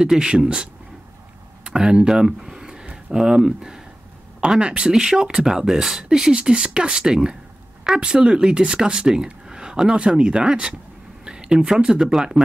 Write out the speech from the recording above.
Editions. And I'm absolutely shocked about this. This is disgusting. Absolutely disgusting. And not only that, in front of the Black